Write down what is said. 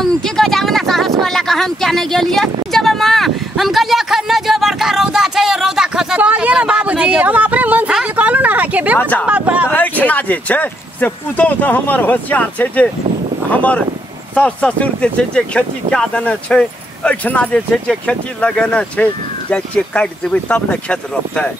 की कहै छै अंगना से हँसुआ लए कऽ हम किया नहि गेलियै? जब माँ हम कहलियै एखन नहि जेबै, बड़का रौदा छै, रौदा खसत। कहलियै ने बाबूजी, हम अपने मन से जे कहलहुँ ने अहाँके बेमतलब बात बढ़ाबै छियै। एहिठिना जे छै से पुतोहु तऽ हमर होशियार छै जे हमर सासु ससुर जे छै जे खेती कए देने छै, एहिठिना जे छै जे खेती लगेने छै, जाइ छियै काटि देबै तब ने खेत रोपतै।